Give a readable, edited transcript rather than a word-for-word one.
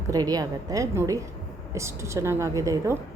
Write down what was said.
Ready ಆಗುತ್ತೆ. ನೋಡಿ, ಎಷ್ಟು ಚೆನ್ನಾಗಾಗಿದೆ ಇದು.